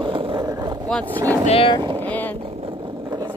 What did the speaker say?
Once he's there and he's